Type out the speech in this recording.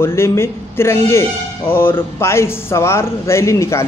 मोहल्ले में तिरंगे और बाइक सवार रैली निकाली।